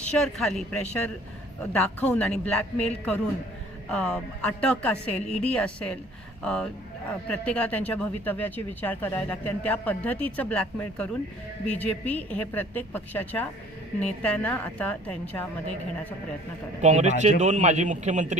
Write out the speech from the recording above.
Pressure दाखवून आणि blackmail करून अटक असेल, ईडी असेल, प्रत्येकाला त्यांच्या भवितव्याची विचार करायला लागते आणि त्या पद्धतीचं ब्लॅकमेल करून बीजेपी हे प्रत्येक पक्षाच्या नेत्यांना आता त्यांच्यामध्ये घेण्याचा प्रयत्न करत आहे. काँग्रेसचे दोन माजी मुख्यमंत्री.